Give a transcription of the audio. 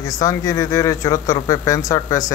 पाकिस्तान के लिए दे रहे 74 रुपये 65 पैसे।